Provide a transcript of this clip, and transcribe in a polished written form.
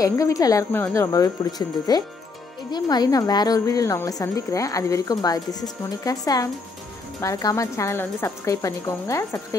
எங்கள் வீட்டில் எல்லாருக்குமே வந்து ரொம்பவே பிடிச்சிருந்தது. இதே மாதிரி நான் வேறு ஒரு வீடியோவில் நான் உங்களை சந்திக்கிறேன். அது வரைக்கும் bye. This is Monica Sam. மறக்காமல் சேனலை வந்து சப்ஸ்கிரைப் பண்ணிக்கோங்க. சப்ஸ்கிரைப்.